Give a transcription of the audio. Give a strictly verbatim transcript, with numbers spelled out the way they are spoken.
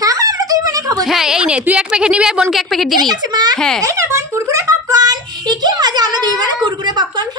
হ্যাঁ মা, আমরা দুই বোনে খাবো। হ্যাঁ, এই নে, তুই এক প্যাকেট নিবি আর বোনকে এক প্যাকেট দিবি। ঠিক আছে মা। হ্যাঁ। এই নে বোন, কুরকুরে পপকর্ন। এ কি মজা, আমরা দুই বোনে কুরকুরে পপকর্ন।